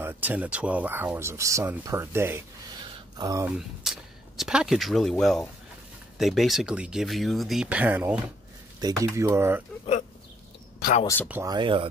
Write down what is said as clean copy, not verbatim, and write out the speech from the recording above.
10 to 12 hours of sun per day. It's packaged really well. They basically give you the panel. They give you a power supply, a